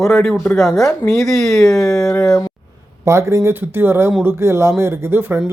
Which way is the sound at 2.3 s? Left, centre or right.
Left.